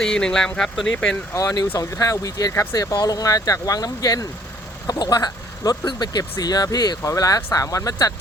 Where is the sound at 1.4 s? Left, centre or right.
Left.